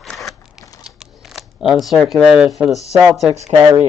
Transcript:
Uncirculated for the Celtics, Kyrie